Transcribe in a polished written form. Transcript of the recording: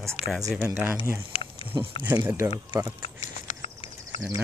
There's cars even down here in the dog park. And